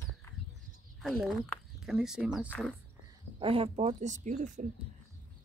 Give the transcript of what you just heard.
Hello, can you see myself? I have bought this beautiful